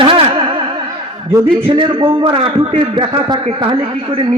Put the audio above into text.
হ্যাঁ, যদি ছেলের বৌমার হাঁটুতে ব্যথা থাকে তাহলে কি করে?